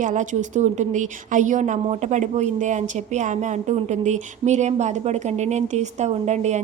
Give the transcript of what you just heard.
అలా చూస్తూ ఉంటుంది. అయ్యో నా మూట పడిపోయిందే అని చెప్పి ఆమె అంటూ ఉంటుంది. మీరేం బాధపడకండి, నేను తీస్తా ఉండండి.